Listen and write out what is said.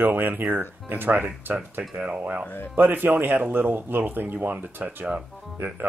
Go in here and try to take that all out. Right. But if you only had a little thing you wanted to touch up,